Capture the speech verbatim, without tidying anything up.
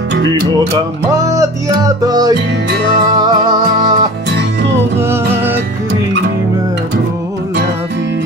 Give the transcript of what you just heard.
Κλείνω τα μάτια τα υγρά, το δάκρυ με προλάβει.